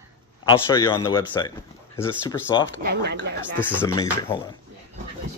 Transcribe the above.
I'll show you on the website. Is it super soft? Oh my goodness, this is amazing. Hold on.